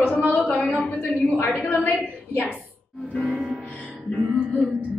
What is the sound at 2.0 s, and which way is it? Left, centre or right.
Speech, left.